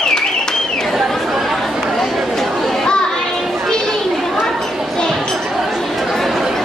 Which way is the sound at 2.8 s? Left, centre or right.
Left.